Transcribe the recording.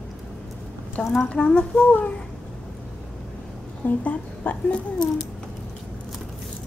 Don't knock it on the floor. Leave that button alone.